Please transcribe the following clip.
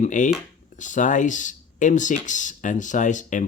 M8, size M6, and size M.